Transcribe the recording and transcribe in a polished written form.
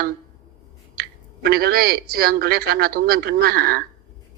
ง บัดนี้ก็เลยเสื่อง ก็เลยฝันว่าถุงเงินเพิ่นมาหา